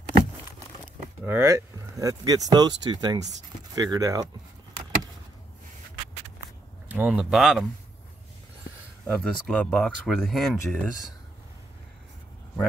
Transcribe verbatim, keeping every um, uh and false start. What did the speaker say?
All right, that gets those two things figured out. On the bottom of this glove box where the hinge is, right.